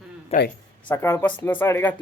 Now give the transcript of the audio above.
काय सकाळपासून साडी घातली.